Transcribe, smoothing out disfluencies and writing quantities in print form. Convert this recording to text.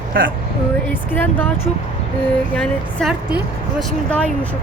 Eskiden daha çok yani sertti ama şimdi daha yumuşak.